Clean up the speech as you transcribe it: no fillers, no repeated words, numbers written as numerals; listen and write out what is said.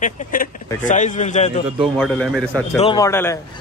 Size मिल जाए तो। दो मॉडल है मेरे साथ, दो मॉडल है।